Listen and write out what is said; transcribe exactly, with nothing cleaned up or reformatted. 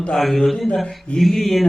ಆಗಿರೋದ್ರಿಂದ ಇಲ್ಲಿ.